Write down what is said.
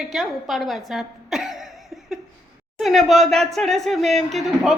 ક્યાં ઉપાડવા જાત? ને બહુ દાંત ચડે છે. મેં એમ કીધું.